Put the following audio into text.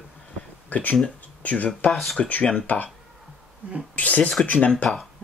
Que tu veux pas ce que tu aimes pas. Tu sais ce que tu n'aimes pas.